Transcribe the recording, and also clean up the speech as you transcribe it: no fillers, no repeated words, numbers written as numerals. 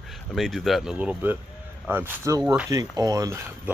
I may do that in a little bit. I'm still working on the